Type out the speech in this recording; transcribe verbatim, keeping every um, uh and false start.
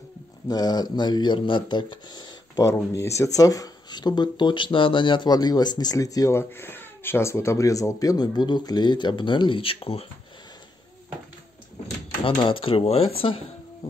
Наверное, так пару месяцев, чтобы точно она не отвалилась, не слетела. Сейчас вот обрезал пену и буду клеить обналичку. Она открывается.